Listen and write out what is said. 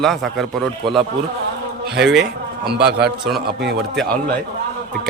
Sakharpa road, Kolhapur highway, आंबा घाट चढून आपण वरती आलेलो आहे. तर.